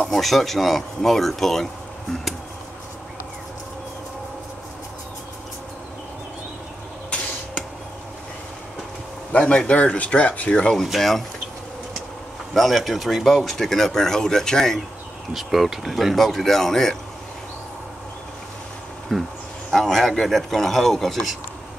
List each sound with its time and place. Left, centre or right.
0.1 s speech: centre
9.5 s speech: left
10.8 s speech: centre
12.5 s speech: centre
15.3 s speech: centre
19.1 s speech: centre